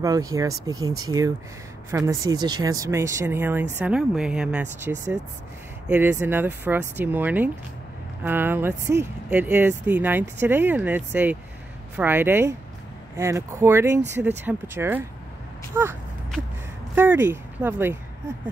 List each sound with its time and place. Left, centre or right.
0.0 s speech: centre
0.7 s speech: right
1.0 s speech: centre